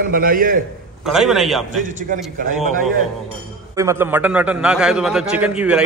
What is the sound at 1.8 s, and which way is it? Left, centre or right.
Speech, right.